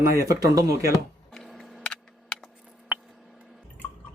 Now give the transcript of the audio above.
എന്നാൽ എഫക്റ്റ് ഉണ്ടോ എന്ന് നോക്കിയാലോ.